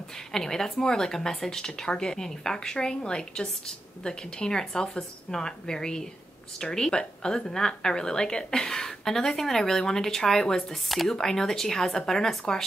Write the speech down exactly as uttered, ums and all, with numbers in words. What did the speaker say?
Anyway, that's more like a message to Target manufacturing. Like just the container itself was not very sturdy, but other than that, I really like it. Another thing that I really wanted to try was the soup. I know that she has a butternut squash